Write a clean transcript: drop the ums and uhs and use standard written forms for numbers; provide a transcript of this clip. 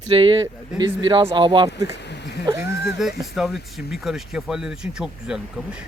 Litreyi biz biraz abarttık. Denizde de istavrit için, bir karış kefaller için çok güzel bir kamış.